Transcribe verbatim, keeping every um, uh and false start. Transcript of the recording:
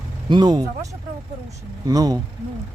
Ну, За ваше правопорушення. Ну. Ну,